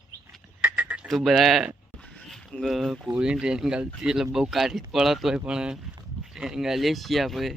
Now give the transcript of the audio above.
તો બધા ઘોડીની ટ્રેનિંગ આલતી એટલે બહુ કાઠી જ પડત હોય, પણ ટ્રેનિંગ આલીએ છીએ આપણે.